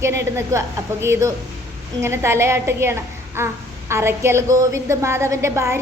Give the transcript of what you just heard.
നിൽക്കുക. അപ്പോൾ ഗീതു ഇങ്ങനെ തലയാട്ടുകയാണ്. ആ അറയ്ക്കൽ ഗോവിന്ദ് മാധവന്റെ ഭാര്യ.